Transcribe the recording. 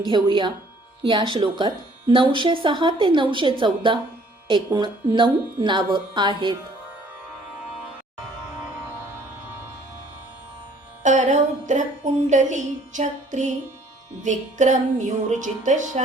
घेऊया. या श्लोकात 906 ते 914 एकूण 9 नावं आहेत. अरौद्र कुंडली चक्री विक्रम्यूर्जित.